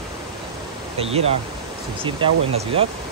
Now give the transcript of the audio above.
cayera suficiente agua en la ciudad.